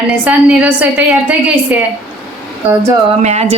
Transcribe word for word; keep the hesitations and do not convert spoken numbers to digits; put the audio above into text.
અને સાંજની રસોઈ તૈયાર થઈ ગઈ છે. તો જો અમે આજે.